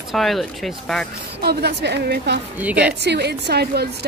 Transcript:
Toiletries bags. Oh, but that's a bit of a rip-off. You get two inside ones.